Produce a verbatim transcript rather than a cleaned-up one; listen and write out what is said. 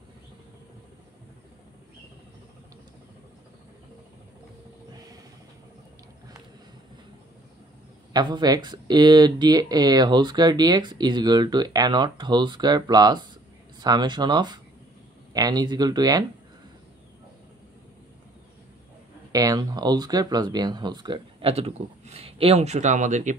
F of x a, d a whole square dx is equal to a naught whole square plus summation of n is equal to n n whole square plus bn whole square. এতটুকু এই অংশটা আমাদেরকে।